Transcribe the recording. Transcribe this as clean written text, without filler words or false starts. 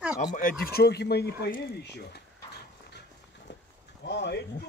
А девчонки мои не поели еще? А, эти.